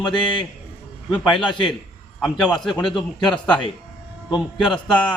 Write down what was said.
मध्ये तुम्ही पाहिलं असेल, आमच्या वासरे खोंडे जो मुख्य रस्ता आहे तो मुख्य रस्ता.